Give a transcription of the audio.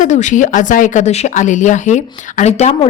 दिवशी अजा एकादशी आलेली आहे आणि त्यामुळे.